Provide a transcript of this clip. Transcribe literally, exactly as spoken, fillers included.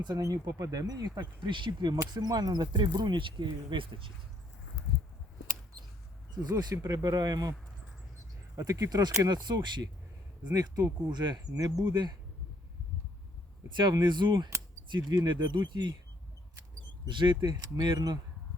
На нього попаде. Ми їх так прищіплюємо максимально, на три брунячки вистачить. Це зовсім прибираємо. А такі трошки надсохші, з них толку вже не буде. Ця внизу, ці дві не дадуть їй жити мирно.